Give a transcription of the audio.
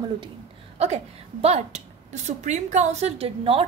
Kamaluddin. Okay, but the Supreme Council did not